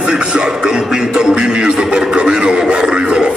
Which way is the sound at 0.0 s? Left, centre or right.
Right.